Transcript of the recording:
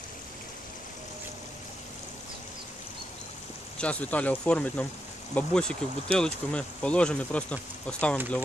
Зараз Віталій оформить нам бабосики в бутилочку, ми положимо і просто оставимо для.